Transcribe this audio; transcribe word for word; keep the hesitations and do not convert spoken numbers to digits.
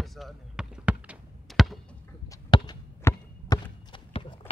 Za ne.